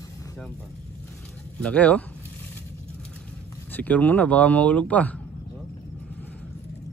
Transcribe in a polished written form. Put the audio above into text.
Laki oh. Secure mo na, baka mahulog pa.